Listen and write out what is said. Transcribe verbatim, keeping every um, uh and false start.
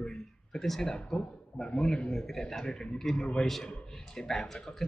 Có tính sáng tạo tốt, bạn muốn là người có thể tạo ra được những cái innovation thì bạn phải có cái.